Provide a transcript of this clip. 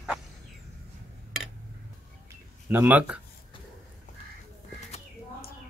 نمک۔